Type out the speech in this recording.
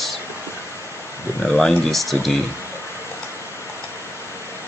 Then align this to the